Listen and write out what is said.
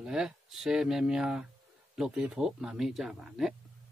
လည်း share များများလုပ်ပေးဖို့ မမေ့ကြပါနဲ့။